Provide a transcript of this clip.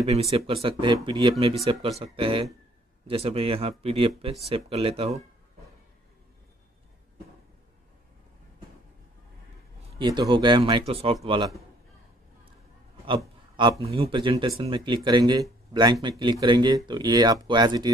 में भी सेव कर सकते हैं, PDF में भी सेव कर सकते हैं। जैसे मैं यहाँ PDF पे सेव कर लेता हूँ। ये तो हो गया माइक्रोसॉफ्ट वाला। अब आप न्यू प्रेजेंटेशन में क्लिक करेंगे, ब्लैंक में क्लिक करेंगे तो ये आपको एज it.